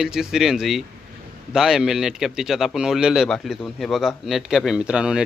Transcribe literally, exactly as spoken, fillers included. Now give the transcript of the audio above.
एलची syringe ही दहा M L नेटकॅप तिच्यात आपण ओढलेलं आहे बाटलीतून. हे बघा, नेटकॅप आहे मित्रांनो. नेट.